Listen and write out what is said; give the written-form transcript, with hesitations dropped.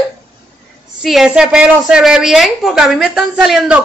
si ese pelo se ve bien, porque a mí me están saliendo.